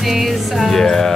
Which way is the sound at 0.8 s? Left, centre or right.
Centre.